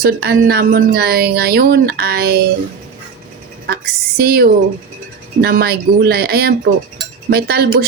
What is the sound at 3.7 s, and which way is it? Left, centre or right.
Speech, right.